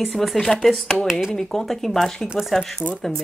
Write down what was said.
Se você já testou ele, me conta aqui embaixo o que você achou também.